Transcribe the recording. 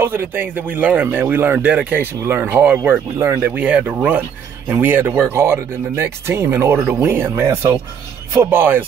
Those are the things that we learned, man. We learned dedication. We learned hard work. We learned that we had to run and we had to work harder than the next team in order to win, man. So football has